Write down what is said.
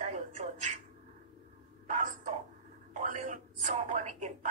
Your church. Pastor calling somebody a.